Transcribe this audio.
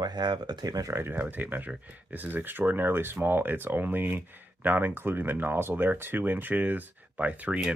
I have a tape measure. I do have a tape measure. This is extraordinarily small. It's only, not including the nozzle there, 2 inches by 3